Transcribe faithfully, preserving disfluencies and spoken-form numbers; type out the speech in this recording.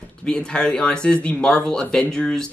To be entirely honest, this is the Marvel Avengers.